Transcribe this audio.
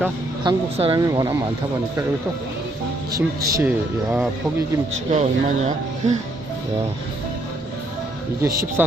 한국 사람이 워낙 많다 보니까 여기 또 김치, 야, 포기김치가 얼마냐? 야, 이게 14.